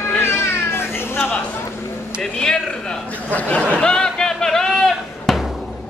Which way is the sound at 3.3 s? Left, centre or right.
Centre.